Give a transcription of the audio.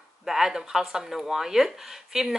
بعد مخلصة منه وايد. في من.